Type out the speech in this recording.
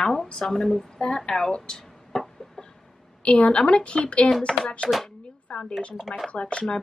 So I'm going to move that out. And I'm going to keep in, this is actually a new foundation to my collection. I